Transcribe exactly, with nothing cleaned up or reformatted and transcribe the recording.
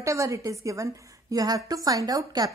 Whatever it is given, you have to find out capital.